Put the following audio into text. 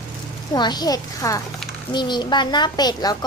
หัวเห็ดค่ะ มินิบานหน้าเป็ดแล้วก็